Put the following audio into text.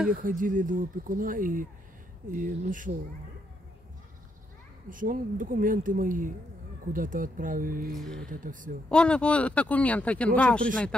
Ходили до опекуна и ну что он документы мои куда-то отправил, и вот это все. Он его документ один Короче, важный.